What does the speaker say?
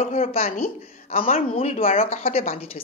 ঘৰৰ পৰা আনি আমাৰ মূল দুৱাৰৰ কাষতে বান্ধি থৈছে।